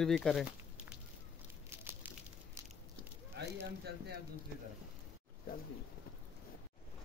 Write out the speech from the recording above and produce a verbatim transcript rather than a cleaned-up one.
भी करें। आइए हम चलते हैं अब दूसरी तरफ। चल।